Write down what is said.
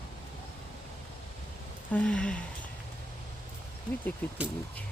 Квіти квітують.